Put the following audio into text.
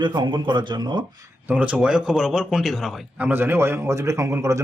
রেখা অঙ্কন করার জন্য তোমার হচ্ছে ওয়াই অক্ষ বরাবর কোনটি ধরা হয়? আমরা জানি ওয়াজিব রেখা অঙ্কন করার জন্য।